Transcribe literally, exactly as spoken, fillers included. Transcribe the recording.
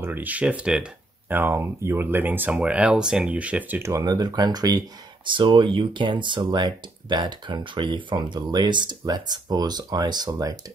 Already shifted. Um, you're living somewhere else and you shifted to another country. So you can select that country from the list. Let's suppose I select